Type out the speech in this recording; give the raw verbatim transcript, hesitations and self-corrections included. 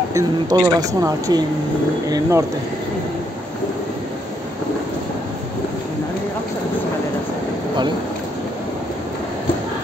En toda la zona aquí en, en el norte. Bueno, ahora llegamos a las escaleras. Vale.